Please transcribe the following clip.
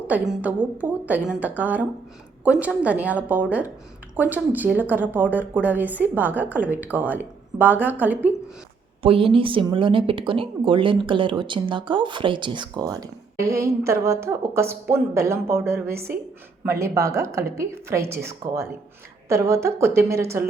తగినంత ఉప్పు, తగినంత కారం, కొంచెం ధనియాల పౌడర్, కొంచెం జీలకర్ర పౌడర్ కూడా వేసి బాగా కలబెట్టుకోవాలి. బాగా కలిపి పొయ్యిని సిమ్లోనే పెట్టుకొని గోల్డెన్ కలర్ వచ్చిందాకా ఫ్రై చేసుకోవాలి. ఫ్రై అయిన తర్వాత ఒక స్పూన్ బెల్లం పౌడర్ వేసి మళ్ళీ బాగా కలిపి ఫ్రై చేసుకోవాలి. తర్వాత కొత్తిమీర చల్లు.